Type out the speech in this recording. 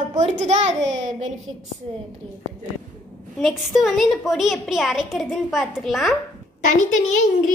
பொறுத்து தான் அது பெனிஃபிட்ஸ் எப்படி இருக்குது. நெக்ஸ்ட்டு வந்து இந்த பொடி எப்படி அரைக்கிறதுன்னு பார்த்துக்கலாம். தனித்தனியாக.